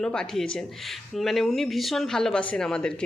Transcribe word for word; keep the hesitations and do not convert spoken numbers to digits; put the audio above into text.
পাঠিয়েছেন। মানে উনি ভীষণ ভালোবাসেন আমাদেরকে।